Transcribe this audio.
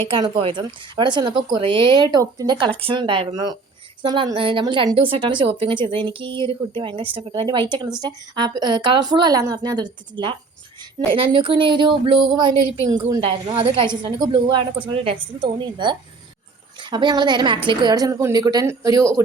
ാണ് പോയത്. അവിടെ ചെന്നപ്പോൾ കുറേ ടോപ്പിന്റെ കളക്ഷൻ ഉണ്ടായിരുന്നു. നമ്മൾ 2 ദിവസമായിട്ടാണ് ഷോപ്പിംഗ് ചെയ്തത്. എനിക്ക് ഈ ഒരു കുട്ടി ഭയങ്കര ഇഷ്ടപ്പെട്ടു. അതിന്റെ വൈറ്റൊക്കെ പക്ഷേ കളർഫുൾ അല്ലാന്ന് പറഞ്ഞാൽ അത് എടുത്തിട്ടില്ല. നന്നുക്ക് പിന്നെ ഒരു ബ്ലൂവും അതിന്റെ ഒരു പിങ്കും ഉണ്ടായിരുന്നു. അത് ട്രൈ ചെയ്തിട്ട് എനിക്ക് ബ്ലൂ ആണ് കുറച്ചും കൂടി രസം തോന്നിയത്. അപ്പോൾ ഞങ്ങൾ നേരെ മാക്സിലേക്ക് പോയി. അവിടെ ചെന്നപ്പോൾ ഉണ്ണിക്കുട്ടൻ ഒരു.